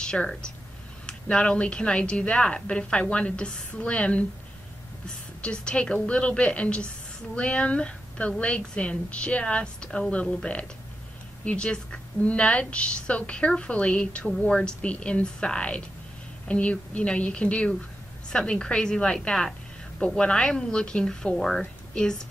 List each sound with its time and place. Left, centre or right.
0.0 s a woman's voice: centre